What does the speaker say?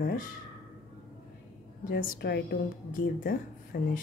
Brush. Just try to give the finish.